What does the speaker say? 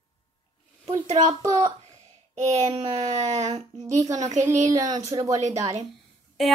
Purtroppo dicono che Lillo non ce lo vuole dare. E